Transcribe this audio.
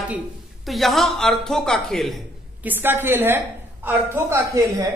तो यहां अर्थों का खेल है। किसका खेल है? अर्थों का खेल है।